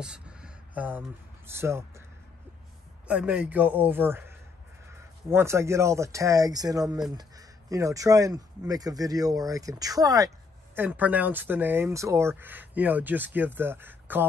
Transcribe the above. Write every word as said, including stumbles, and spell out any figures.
Um, so I may go over once I get all the tags in them and, you know, try and make a video where I can try and pronounce the names, or, you know, just give the common.